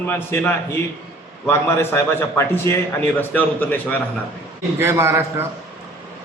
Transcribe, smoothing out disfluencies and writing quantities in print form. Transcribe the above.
सेना ही वाघमारे साहेबाच्या पाठीशी आहे आणि रस्त्यावर उतरल्याशिवाय राहणार नाही. जय महाराष्ट्र.